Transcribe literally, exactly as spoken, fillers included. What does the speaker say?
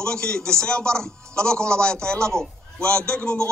Tobankii Diseembar laba kun labaatan iyo labo waa degmo.